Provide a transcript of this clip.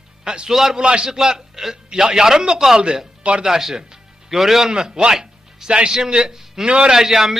Ha, sular bulaşıklar yarım mı kaldı kardeşim? Görüyor musun? Vay! Sen şimdi ne öğreneceğim?